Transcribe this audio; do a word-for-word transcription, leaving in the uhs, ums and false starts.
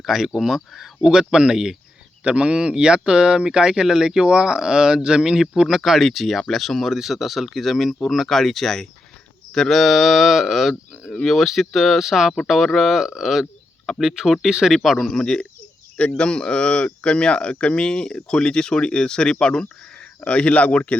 काही कोमं उगत पण नाही आहे. तर मग यात मी काय केलेलं आहे किंवा जमीन ही पूर्ण काळीची आहे. आपल्यासमोर दिसत असेल की जमीन पूर्ण काळीची आहे. तर व्यवस्थित सहा फुटावर आपली छोटी सरी पाडून, म्हणजे एकदम कमी कमी खोलीची सोडी सरी पाडून ही लागवड केली.